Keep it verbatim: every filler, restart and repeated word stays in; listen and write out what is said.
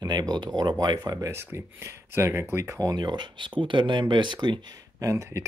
enabled or a Wi-Fi basically. So then you can click on your scooter name basically, and it